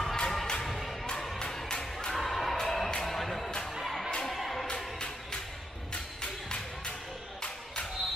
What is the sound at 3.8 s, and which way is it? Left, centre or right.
Music, centre.